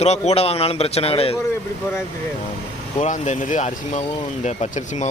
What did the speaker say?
ரூபா கூட வாங்கினாலும் பிரச்சனை கிடையாது. எப்படி போகிறாரு தெரியாது. ஆமாம், பூரா இந்த என்னது அரிசி மாவும் இந்த பச்சரிசி மாவும்.